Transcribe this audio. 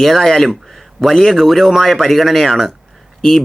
ഏതായാലും വലിയ ഗൗരവമായ പരിഗണനയാണ് ഈ